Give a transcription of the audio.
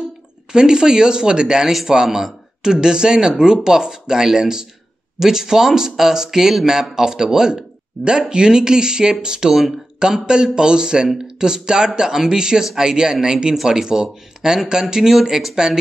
24 years for the Danish farmer to design a group of islands which forms a scale map of the world. That uniquely shaped stone compelled Poulsen to start the ambitious idea in 1944 and continued expanding.